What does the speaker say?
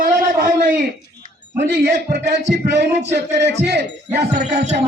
मालाला भाव नाही. म्हणजे एक प्रकारची पिळवणूक शेतकऱ्याची या सरकारच्या.